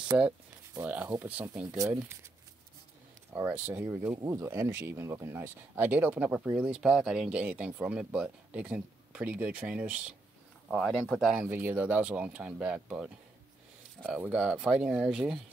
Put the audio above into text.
Set, but I hope it's something good. Alright, so here we go. Ooh, the energy even looking nice. I did open up a Prerelease pack. I didn't get anything from it, but they can pretty good trainers. I didn't put that on video, though. That was a long time back, but we got Fighting Energy.